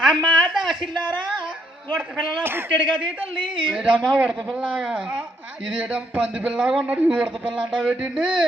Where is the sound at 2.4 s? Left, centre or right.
Right.